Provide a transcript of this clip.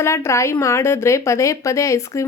Try ಮಾಡಿದ್ರೆ ಪದೇ ಪದೇ ಐಸ್ ಕ್ರೀಮ್.